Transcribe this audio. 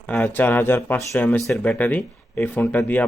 4500 এমএসের battery. এই ফোনটা দিয়ে।